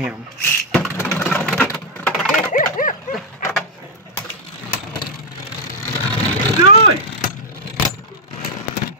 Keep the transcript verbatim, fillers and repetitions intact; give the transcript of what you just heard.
What are you doing?